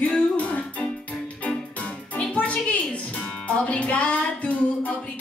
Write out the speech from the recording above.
You. In Portuguese, obrigado, obrigado.